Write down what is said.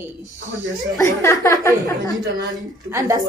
Call yourself what? Unajiita nani?